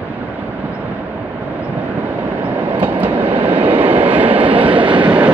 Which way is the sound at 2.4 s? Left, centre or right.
Right.